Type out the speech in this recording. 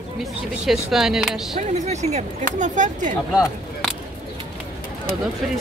Mis gibi kestaneler. Kwani amesema shilingi ngapi? Kasema 510. Abla. O da.